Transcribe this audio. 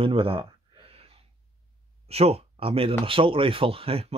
With that. So I made an assault rifle.